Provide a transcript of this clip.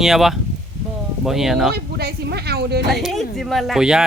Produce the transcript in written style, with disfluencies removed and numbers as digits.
เฮียบ่ บ่เฮียเนาะ โอ้ยผู้ใดสิมาเอาเดี๋ยวนี้ สิมาละ โอ้ย่า